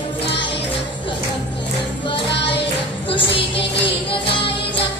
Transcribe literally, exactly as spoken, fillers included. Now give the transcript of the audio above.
गाए जा, कदम कदम बढ़ाए जा, खुशी के गीत गाए जा।